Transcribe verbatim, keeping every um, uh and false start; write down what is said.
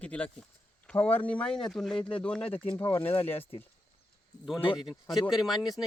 किती लागते? फवारणी महिन्यातून लईतले दोन नाही तर तीन फवारण्या झाली असतील. दोन नाही तीन. हा, शेतकरी मान्यच नाही.